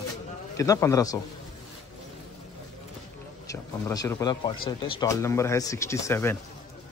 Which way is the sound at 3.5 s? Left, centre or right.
Centre.